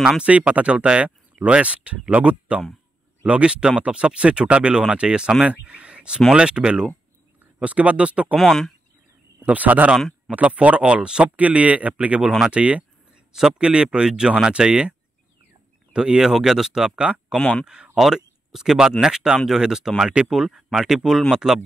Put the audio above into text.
नाम से ही पता चलता है लोएस्ट, लघुत्तम, लघिष्ठ मतलब सबसे छोटा वैल्यू होना चाहिए, समय स्मॉलेस्ट वैल्यू। उसके बाद दोस्तों कॉमन मतलब साधारण, मतलब फॉर ऑल, सबके लिए एप्लीकेबल होना चाहिए, सबके लिए प्रयोज्य होना चाहिए। तो ये हो गया दोस्तों आपका कॉमन। और उसके बाद नेक्स्ट टर्म जो है दोस्तों मल्टीपल। मल्टीपल मतलब।